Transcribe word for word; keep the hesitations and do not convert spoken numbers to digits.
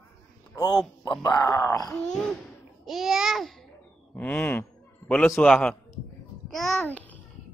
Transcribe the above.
ओ बाबा। हम्म बोलो सुहा।